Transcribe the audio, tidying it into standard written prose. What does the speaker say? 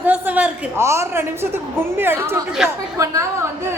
சந்தோஷமா இருக்கு. 6.5 நிமிஷத்துக்கு கும்மி அடிச்சு விட்டுட்டோம். பண்ணாம வந்து.